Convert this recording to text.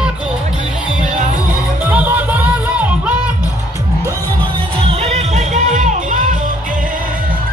Pramod Boro long live!